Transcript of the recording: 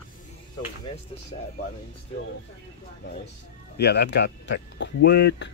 So we missed the set, but I mean, still nice. Yeah, that got packed quick.